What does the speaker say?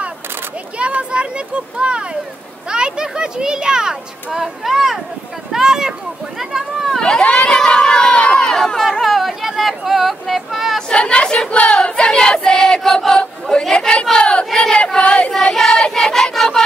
Як я вас гарно купаю, дайте хоч гілячку. Ага, розкатали губу, не дамо. Не дамо! На городі лепок, лепок, що нашим хлопцям язик опух. Ой, нехай пухне, нехай знають, нехай.